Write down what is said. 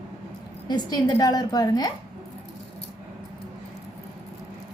Next இந்த dollar பாருங்கள்.